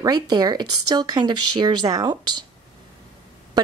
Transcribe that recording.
Right there, it still kind of shears out, but